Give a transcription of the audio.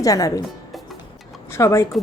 জানাবেন। সবাই খুব।